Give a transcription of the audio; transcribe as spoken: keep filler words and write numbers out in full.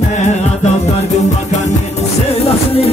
Adam dargın bakan sevdasını.